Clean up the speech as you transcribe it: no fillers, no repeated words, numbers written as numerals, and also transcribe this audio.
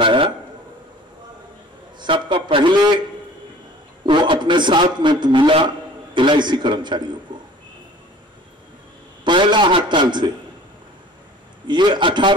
आया, सबका पहले वो अपने साथ में मिला LIC कर्मचारियों को। पहला हड़ताल से ये 18।